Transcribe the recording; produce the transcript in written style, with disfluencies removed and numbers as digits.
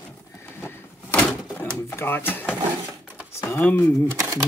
And we've got some